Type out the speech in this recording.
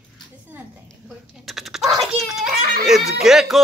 This is not that important. Oh, yeah. It's Gecko.